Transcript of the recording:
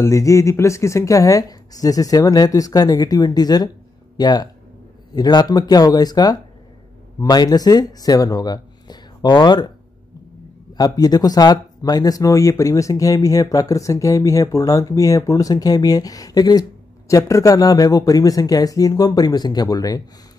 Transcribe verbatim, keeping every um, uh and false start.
दीजिए। यदि प्लस की संख्या है जैसे सेवन है तो इसका नेगेटिव इंटीजर या ऋणात्मक क्या होगा, इसका माइनस सेवन होगा। और आप ये देखो सात माइनस नौ, ये परिमेय संख्याएं भी हैं, प्राकृत संख्याएं भी हैं, पूर्णांक भी हैं, पूर्ण संख्याएं भी हैं, लेकिन इस चैप्टर का नाम है वो परिमेय संख्या है, इसलिए इनको हम परिमेय संख्या बोल रहे हैं।